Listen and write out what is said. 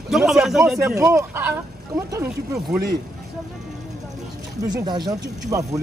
Non, c'est bon, c'est bon. Ah, comment toi tu peux voler? Tu as besoin d'argent, tu vas voler.